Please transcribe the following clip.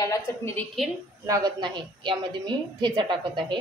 याला चटणी देखील लागत नाही. यामध्ये मी ठेचा टाकत आहे.